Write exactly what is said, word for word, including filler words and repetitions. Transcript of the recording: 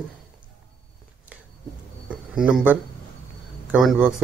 Number comment box.